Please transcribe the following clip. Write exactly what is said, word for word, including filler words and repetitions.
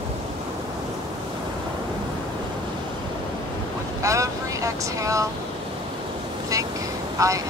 With every exhale, think I